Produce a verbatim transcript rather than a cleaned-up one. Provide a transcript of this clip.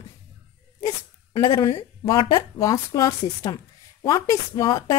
This another one, water vascular system. What is water?